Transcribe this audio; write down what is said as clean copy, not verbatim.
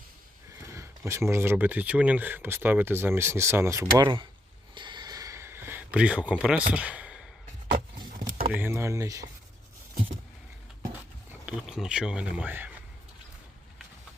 Ось можна зробити тюнінг, поставити замість Nissan Subaru. Приїхав компресор оригінальний. Тут нічого немає.